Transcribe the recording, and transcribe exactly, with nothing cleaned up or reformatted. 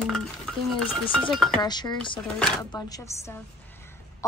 Thing is, this is a crusher, so there's a bunch of stuff.